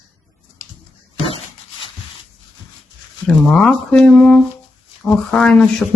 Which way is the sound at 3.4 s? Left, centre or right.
Centre.